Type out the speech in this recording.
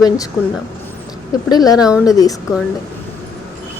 పెంచుకుందాం. ఇప్పుడు ఇలా రౌండ్ తీసుకోండి.